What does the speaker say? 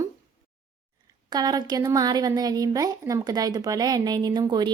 കളറൊക്കെ ഒന്ന് മാറി വന്നു കഴിയുമ്പോൾ നമുക്കിതാ ഇതുപോലെ എണ്ണയിൽ നിന്നും കോരി.